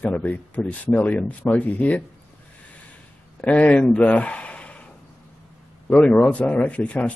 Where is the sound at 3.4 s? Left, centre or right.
Left.